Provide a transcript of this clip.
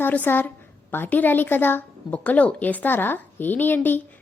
Sir, party rally కదా, బొక్కలో వేస్తారా? ఏనియండి.